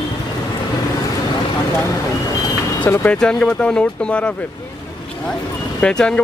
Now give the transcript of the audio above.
चलो पहचान के बताओ, नोट तुम्हारा फिर। पहचान के।